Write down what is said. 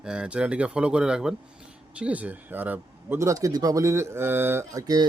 চ্যানেলটিকে ফলো করে রাখবেন, ঠিক আছে। আর বন্ধুরা, আজকে দীপাবলির আজকে।